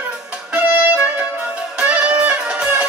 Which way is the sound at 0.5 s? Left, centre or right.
Right.